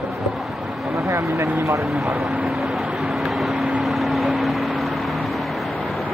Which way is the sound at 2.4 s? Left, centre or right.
Centre.